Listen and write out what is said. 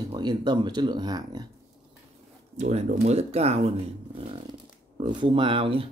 Có yên tâm về chất lượng hàng nhé. Đôi này độ mới rất cao luôn này. Đôi Puma nhé.